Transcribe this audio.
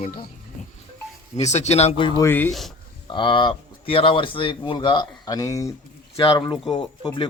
मी सचिन अंकुश भोई, 13 वर्षाचा एक मुलगा आणि चार लोक पब्लिक.